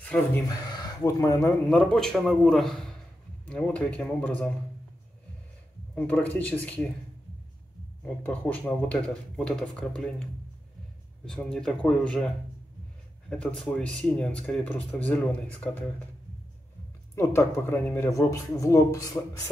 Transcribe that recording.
Сравним. Вот моя рабочая нагура. И вот каким образом он практически вот похож на вот это вкрапление. То есть он не такой уже, этот слой синий, он скорее просто в зеленый скатывает. Ну так, по крайней мере, в лоб.